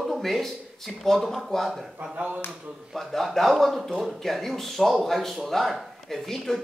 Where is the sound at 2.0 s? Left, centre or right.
Right.